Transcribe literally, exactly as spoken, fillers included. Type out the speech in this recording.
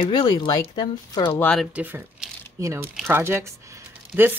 I really like them for a lot of different, you know, projects. This